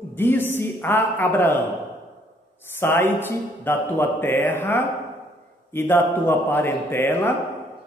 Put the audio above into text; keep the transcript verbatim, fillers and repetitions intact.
Disse a Abraão: Sai-te da tua terra e da tua parentela.